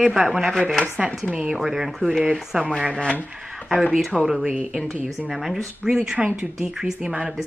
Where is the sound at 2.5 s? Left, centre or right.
Right.